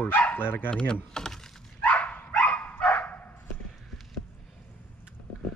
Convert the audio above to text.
Glad I got him.